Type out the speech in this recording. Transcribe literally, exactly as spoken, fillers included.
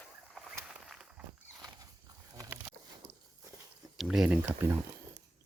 ทำเลหนึ่งครับพี่น้อง